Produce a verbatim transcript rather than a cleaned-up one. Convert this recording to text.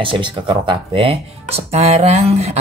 Es wis kekerok kabeh. Sekarang.